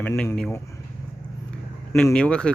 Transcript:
มัน1 นิ้ว 1 นิ้วก็คือ